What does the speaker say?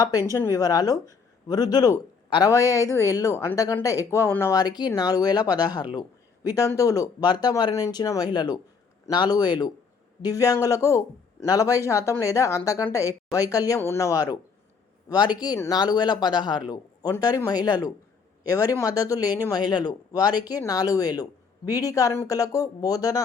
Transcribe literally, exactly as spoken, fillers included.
Pension వివరాలు: వృద్ధులు అరవై ఐదు ఏళ్ళు అంతకంటే ఎక్కువ ఉన్నవారికి నాలుగు వేల పదహారులు, వితంతువులు, భర్త మరణించిన మహిళలు నాలుగు వేలు, దివ్యాంగులకు నలభై శాతం లేదా అంతకంటే ఎక్కువ వైకల్యం ఉన్నవారు వారికి నాలుగు వేల పదహారులు, ఒంటరి మహిళలు, ఎవరి మద్దతు లేని మహిళలు వారికి నాలుగు వేలు, బీడీ కార్మికులకు బోధన.